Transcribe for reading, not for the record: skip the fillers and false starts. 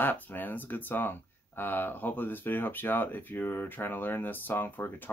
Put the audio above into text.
Lapse, man. That's a good song. Hopefully this video helps you out if you're trying to learn this song for guitar.